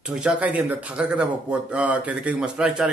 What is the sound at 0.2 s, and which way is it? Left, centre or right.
A man's voice, centre.